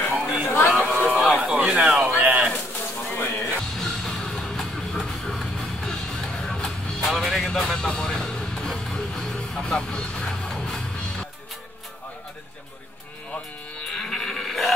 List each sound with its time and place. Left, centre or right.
0.0 s a sound: left
1.1 s a sound: centre
2.1 s pigeon: right
3.1 s music: left
3.7 s music: centre
13.9 s livestock: centre